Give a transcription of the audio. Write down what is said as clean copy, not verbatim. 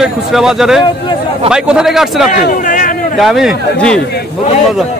খুচরা বাজারে। ভাই কোথা থেকে আসছেন আপনি? আমি জি। নতুন বাজার।